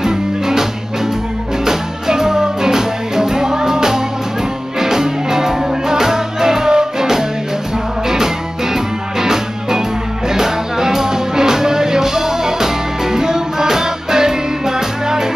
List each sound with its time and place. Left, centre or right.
0.0 s music: centre
1.7 s music: centre
9.2 s music: centre